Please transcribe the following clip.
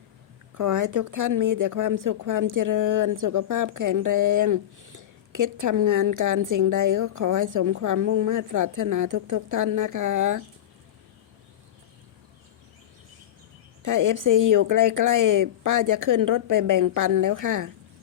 ขอให้ทุกท่านมีแต่ความสุขความเจริญ สุขภาพแข็งแรง คิดทำงานการสิ่งใดก็ขอให้สมความมุ่งมั่นปรารถนาทุกๆท่านนะคะ ถ้า FC อยู่ใกล้ๆ ป้าจะขึ้นรถไปแบ่งปันแล้วค่ะ